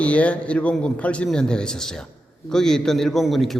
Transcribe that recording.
일본군 80년대가 있었어요. 거기 있던 일본군이.